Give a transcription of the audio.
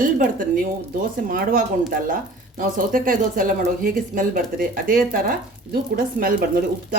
ಬರ್ತದೆ. ನೀವು ದೋಸೆ ಮಾಡುವಾಗ ಉಂಟಲ್ಲ, ನಾವು ಸೌತೆಕಾಯಿ ದೋಸೆ ಎಲ್ಲ ಮಾಡುವಾಗ ಹೇಗೆ ಸ್ಮೆಲ್ ಬರ್ತದೆ, ಅದೇ ಥರ ಇದು ಕೂಡ ಸ್ಮೆಲ್ ಬರ್ತದೆ ನೋಡಿ. ಉಪ್ತಾ.